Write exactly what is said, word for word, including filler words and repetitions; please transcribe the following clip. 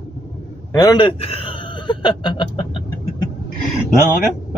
എങ്ങനുണ്ട്? നോക്കാം.